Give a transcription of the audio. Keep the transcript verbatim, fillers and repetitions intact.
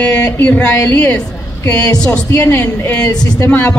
Israelíes que sostienen el sistema de